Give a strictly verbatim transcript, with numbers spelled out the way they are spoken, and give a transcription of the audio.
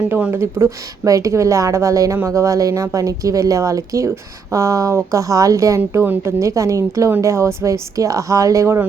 అంటూ ఉండదు. ఇప్పుడు బయటికి వెళ్ళే ఆడవాళ్ళైనా మగవాళ్ళైనా పనికి వెళ్ళే వాళ్ళకి ఒక హాలిడే అంటూ ఉంటుంది. కానీ ఇంట్లో ఉండే హౌస్ వైఫ్స్కి ఆ హాలిడే కూడా.